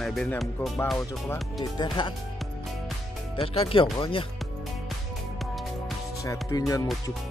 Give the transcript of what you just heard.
Này bên em có bao cho các bác thì test hãng, test các kiểu các bác nhé. Xe tư nhân một chục.